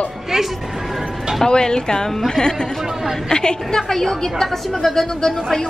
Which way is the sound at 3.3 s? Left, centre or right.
Left.